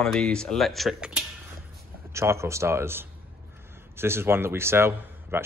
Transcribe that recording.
One of these electric charcoal starters. So this is one that we sell. We've